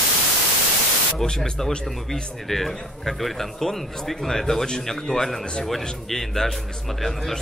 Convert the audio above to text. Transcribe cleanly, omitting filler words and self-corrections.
В общем, из того, что мы выяснили, как говорит Антон, действительно, это очень актуально на сегодняшний день, даже несмотря на то,